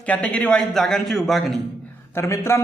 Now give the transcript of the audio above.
Category wise जागांची विभागणी. तर मित्रांनो.